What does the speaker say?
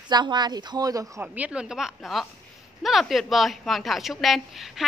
Ra hoa thì thôi rồi, khỏi biết luôn các bạn. Đó. Rất là tuyệt vời, hoàng thảo trúc đen.